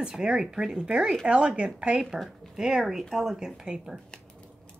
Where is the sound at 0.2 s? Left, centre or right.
Centre.